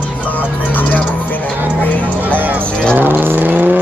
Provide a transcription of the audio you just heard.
Going crazy, I've been feeling the breeze. Last year I was.